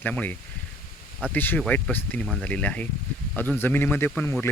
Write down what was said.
असल्यामुळे अतिशय वाईट परिस्थिती निर्माण झालेली आहे. अजून जमिनीमध्ये पण मुरले.